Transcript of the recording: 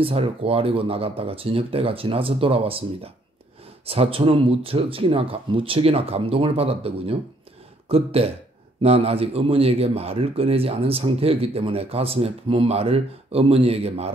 인사를 고하려고 나갔다가 저녁 때가 지나서 돌아왔습니다. 사촌은 무척이나 감동을 받았더군요. 그때 난 아직 어머니에게 말을 꺼내지 않은 상태였기 때문에 가슴에 품은 말을 어머니에게